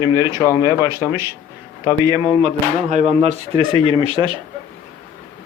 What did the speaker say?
Yemleri çoğalmaya başlamış. Tabii yem olmadığından hayvanlar strese girmişler.